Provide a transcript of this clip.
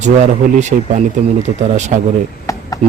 জোয়ার হলেই সেই পানিতে মূলত তারা সাগরে।